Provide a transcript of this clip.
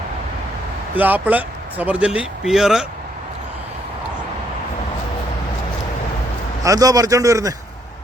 ഇത് ആപ്പിള്, സബർജല്ലി, പിയറ്. അതെന്തോ പറിച്ചോണ്ട് വരുന്നേ?